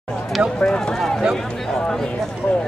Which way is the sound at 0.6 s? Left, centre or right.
Centre.